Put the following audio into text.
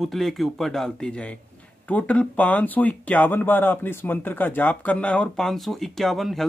पुतले के ऊपर डालते जाएं। टोटल 551 बार आपने इस मंत्र का जाप करना है और 551।